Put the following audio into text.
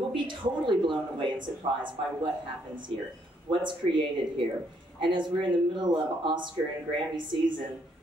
We'll be totally blown away and surprised by what happens here, what's created here. And as we're in the middle of Oscar and Grammy season,